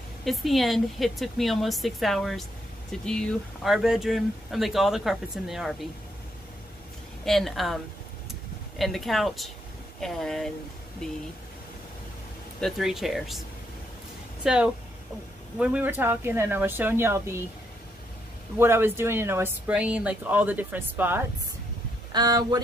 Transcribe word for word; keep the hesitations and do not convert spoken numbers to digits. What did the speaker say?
It's the end. It took me almost six hours to do our bedroom. I'm like all the carpets in the R V. And, um, and the couch and the, the three chairs. So when we were talking and I was showing y'all the what I was doing and I was spraying like all the different spots. Uh, what